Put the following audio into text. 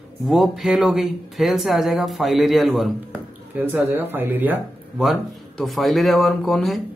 वो फेल हो गई। फेल से आ जाएगा filarial worm, fail से आ जाएगा फाइलेरिया वर्म। तो फाइलेरिया वर्म कौन है?